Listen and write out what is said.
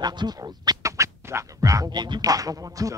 2, Rock in your pocket. 2.